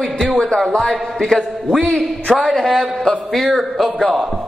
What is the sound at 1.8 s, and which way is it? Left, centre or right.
Speech, left.